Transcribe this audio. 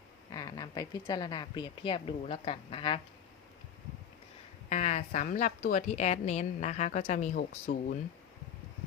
นำไปพิจารณาเปรียบเทียบดูแล้วกันนะคะ สำหรับตัวที่แอดเน้นนะคะ ก็จะมี 60